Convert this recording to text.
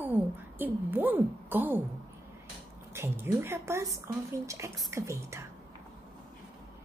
It won't go. Can you help us, Orange Excavator?